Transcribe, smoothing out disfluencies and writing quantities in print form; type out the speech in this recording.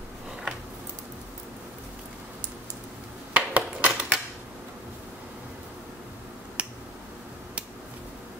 (no speech)